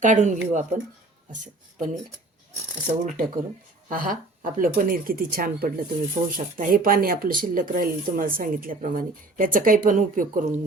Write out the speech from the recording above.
काढून घेऊ आपण असं पनीर असं उलटं करून. हा, आपलं पनीर किती छान पडलं तुम्ही पाहू शकता. हे पाणी आपलं शिल्लक राहिलं तुम्हाला सांगितल्याप्रमाणे, याचा काही पण उपयोग करून.